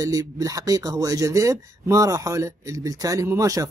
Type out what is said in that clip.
اللي بالحقيقة هو اجى ذئب ما راحوا له، بالتالي هم ما شافوا.